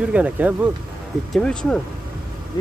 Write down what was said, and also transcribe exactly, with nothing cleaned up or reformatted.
Yurgan ekan. Bu ikkimi, uchmi?